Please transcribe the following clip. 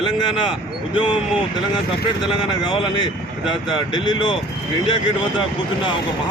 తెలంగాణ ఉద్యమము, తెలంగాణ సపరేట్ తెలంగాణ కావాలని ఢిల్లీలో ఇండియా గేట్ వద్ద కూర్చున్న ఒక మహా.